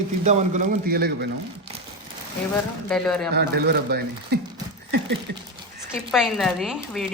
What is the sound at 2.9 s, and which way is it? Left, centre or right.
Speech, centre.